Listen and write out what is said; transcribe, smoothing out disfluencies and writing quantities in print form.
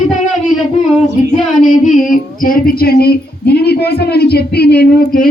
ఖచ్చితంగా వీళ్ళకు విద్య అనేది చేర్పించండి. దీనికోసం అని చెప్పి నేను.